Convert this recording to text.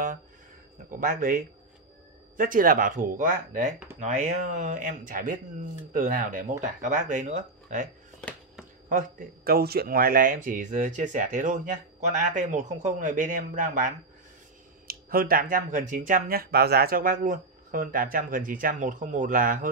Có bác đấy rất chi là bảo thủ các bác. Đấy, nói em cũng chả biết từ nào để mô tả các bác đấy nữa. Đấy. Thôi, câu chuyện ngoài là em chỉ chia sẻ thế thôi nhá. Con AT100 này bên em đang bán hơn 800 gần 900 nhá, báo giá cho các bác luôn. Hơn 800 gần 900, 101 là hơn.